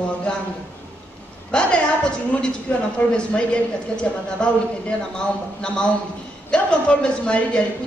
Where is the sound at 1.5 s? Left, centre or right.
Centre.